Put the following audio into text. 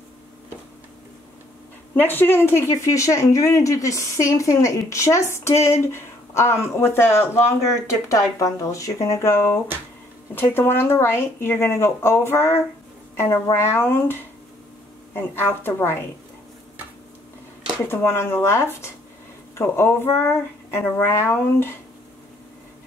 Next, you're going to take your fuchsia and you're going to do the same thing that you just did with the longer dip dyed bundles. You're going to go and take the one on the right. You're going to go over and around and out the right. Take the one on the left, go over and around.